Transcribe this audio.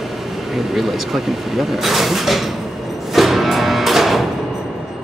I hear the relay's clicking for the other.